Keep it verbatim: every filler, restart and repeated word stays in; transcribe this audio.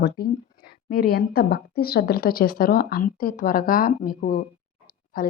కాబట్టి మీరు ఎంత భక్తి శ్రద్ధలతో చేస్తారో అంతే త్వరగా మీకు ఫలితం.